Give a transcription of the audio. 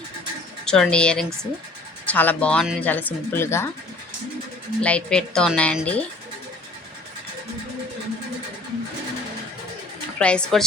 చూడండి, ear rings చాలా బాగున్నాయి, చాలా సింపుల్గా లైట్ వెయిట్తో ఉన్నాయండి. ప్రైస్ కూడా.